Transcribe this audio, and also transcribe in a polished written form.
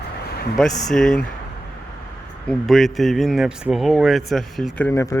Басейн убитий, він не обслуговується, фільтри не.